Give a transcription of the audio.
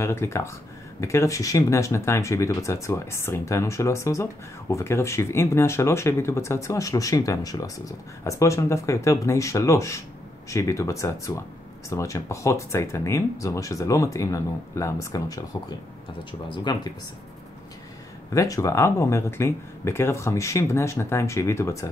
אומרת לי כך, בקרב 60 בני השנתיים שהביטו בצעצוע, 20 טענו שלא עשו זאת, ובקרב 70 בני ה-3 שהביטו בצעצוע, 30 טענו שלא עשו זאת. אז פה יש לנו דווקא יותר בני 3 שהביטו בצעצוע. זאת אומרת שהם פחות צייתנים, זה אומר שזה לא מתאים לנו למסקנות של החוקרים. אז התשובה הזו גם תיפסל. ותשובה 4 אומרת לי, בקרב 50 בני השנתיים שהביטו בצעצוע,